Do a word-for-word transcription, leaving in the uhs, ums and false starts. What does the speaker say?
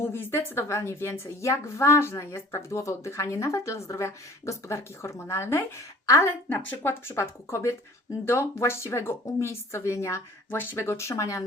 Mówi zdecydowanie więcej, jak ważne jest prawidłowe oddychanie, nawet dla zdrowia gospodarki hormonalnej, ale na przykład w przypadku kobiet do właściwego umiejscowienia, właściwego trzymania.